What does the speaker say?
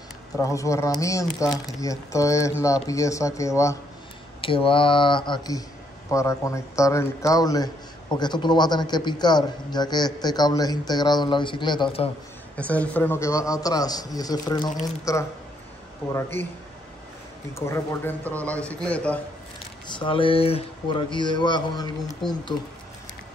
Trajo su herramienta y esta es la pieza que va aquí para conectar el cable, porque esto tú lo vas a tener que picar, ya que este cable es integrado en la bicicleta. O sea, ese es el freno que va atrás y ese freno entra por aquí y corre por dentro de la bicicleta, sale por aquí debajo en algún punto.